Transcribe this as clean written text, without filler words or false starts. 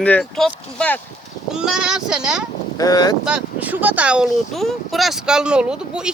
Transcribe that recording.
Top bak bunlar her sene Evet. bak şu kadar olurdu. Burası kalın olurdu. Bu.